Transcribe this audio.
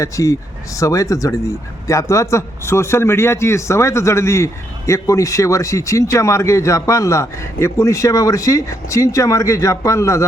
ची सवयच जडली, त्यातच सोशल मीडियाची सवयच जडली. 1900 वर्षी चीनच्या मार्गे जापानला, 1900व्या वर्षी चीनच्या मार्गे जापानला.